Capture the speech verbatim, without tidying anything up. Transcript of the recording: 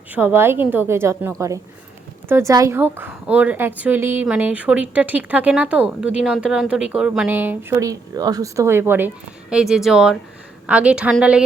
সবাই কিন্তু ওকে যত্ন করে। তো যাই হোক, ওর অ্যাকচুয়ালি মানে শরীরটা ঠিক থাকে না তো, দুদিন অন্তর অন্তরই ওর মানে শরীর অসুস্থ হয়ে পড়ে। এই যে জ্বর, আগে ঠান্ডা লেগে।